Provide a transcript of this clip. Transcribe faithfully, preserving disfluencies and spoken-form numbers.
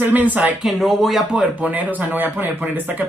El mensaje que no voy a poder poner, o sea, no voy a poner poner esta.